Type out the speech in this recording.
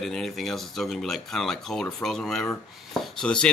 And anything else is still going to be like kind of like cold or frozen or whatever. So they say.